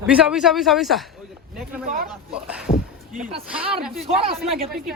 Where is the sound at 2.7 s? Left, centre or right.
Left.